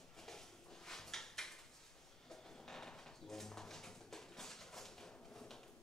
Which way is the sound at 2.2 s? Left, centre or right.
Centre.